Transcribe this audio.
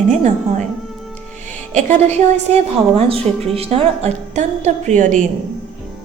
এনে নহয়। একাদশী হৈছে ভগৱান শ্ৰীকৃষ্ণৰ অত্যন্ত প্ৰিয় দিন।